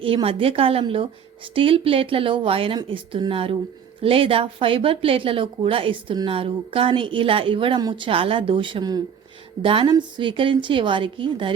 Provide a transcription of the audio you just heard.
ఈ మధ్యకాలంలో స్టీల్ ప్లేట్లలో వాయనం ఇస్తున్నారు, లేదా ఫైబర్ ప్లేట్లలో కూడా ఇస్తున్నారు. కానీ ఇలా ఇవ్వడము చాలా దోషము. దానం స్వీకరించే వారికి.